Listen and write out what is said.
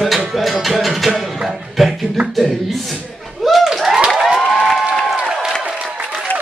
Better, better, better, better, like back in the days.